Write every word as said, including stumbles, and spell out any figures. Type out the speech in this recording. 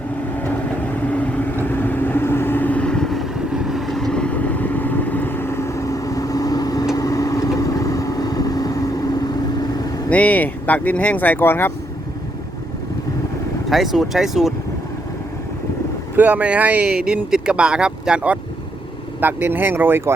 นี่ตักดินแห้งใส่ก่อนครับ ใช้สูตรใช้สูตร เพื่อไม่ให้ดินติดกระบะครับจานออส ตักดินแห้งโรยก่อน